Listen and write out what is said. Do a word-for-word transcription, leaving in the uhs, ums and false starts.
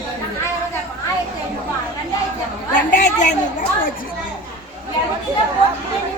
ரெண்டாயிரத்தி ஐநூறுரூவா போச்சு.